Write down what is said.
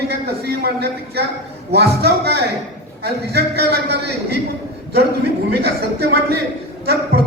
कशी मांडण्यापेक्षा वास्तव काय आहे आणि रिझल्ट काय लागणार आहे, ही जर तुम्ही भूमिका सत्य मांडली तर.